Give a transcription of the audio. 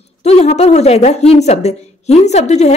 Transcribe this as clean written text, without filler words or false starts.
तो यहाँ पर हो जाएगा हीन शब्द। हीन शब्द जो है।